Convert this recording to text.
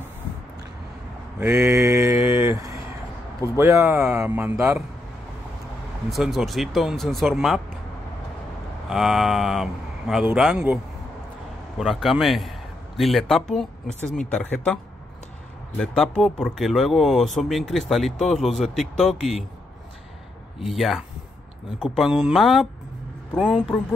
Pues voy a mandar un sensorcito, un sensor MAP a Durango. Por acá y le tapo, esta es mi tarjeta. Le tapo porque luego son bien cristalitos los de TikTok y ya. Ocupan un map. Prum, prum, prum.